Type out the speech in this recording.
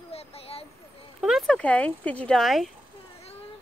Well, that's okay. Did you die?